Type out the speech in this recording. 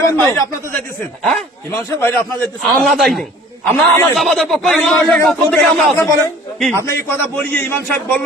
বাইরে আপনার তো যাইতেছেন। হ্যাঁ, ইমাম সাহেব বাইরে আপনার যাইতেছেন। আমরা যাইনি, আমরা আমার জামাতের পক্ষ, ইমামের পক্ষ থেকে আমরা আছি। বলেন। কি? আপনি এই কথা বলিয়ে ইমাম সাহেব বলল।